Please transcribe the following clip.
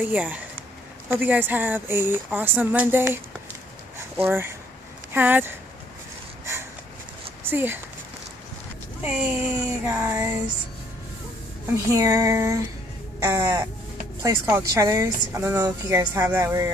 Yeah, hope you guys have a awesome Monday, or had. See ya. Hey guys, I'm here at a place called Cheddar's. I don't know if you guys have that where